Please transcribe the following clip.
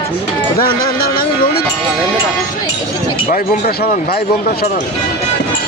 দাঁড়ান দাঁড়ান দাঁড়ান, আমি রৌনি। ভাই বোমটা সরান, ভাই বোমটা সরান।